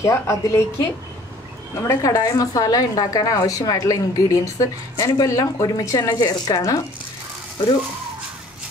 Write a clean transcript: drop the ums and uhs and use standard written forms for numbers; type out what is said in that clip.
അതിലേക്ക് നമ്മുടെ കടായി മസാല ഉണ്ടാക്കാൻ ആവശ്യമായിട്ടുള്ള ഇൻഗ്രീഡിയൻസ് ഞാനിപ്പോൾ എല്ലാം ഒരുമിച്ച് തന്നെ ചേർക്കുകയാണ്. ഒരു